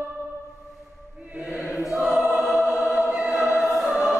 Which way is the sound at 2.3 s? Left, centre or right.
Centre.